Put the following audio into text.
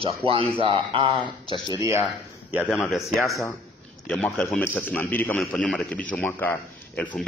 Cha kwanza A cha sheria ya vyama vya siasa ya mwaka 1992 kama ilifanyiwa marekebisho mwaka.